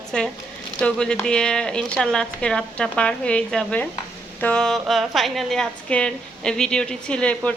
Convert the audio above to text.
আছে, তো ওগুলি দিয়ে ইনশাল্লাহ আজকে রাতটা পার হয়েই যাবে। তো ফাইনালি আজকের ভিডিওটি ছিল এ।